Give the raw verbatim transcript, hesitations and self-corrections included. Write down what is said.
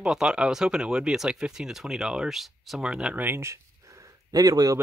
I thought I was hoping it would be. It's like fifteen to twenty dollars, somewhere in that range. Maybe it'll be a little bit.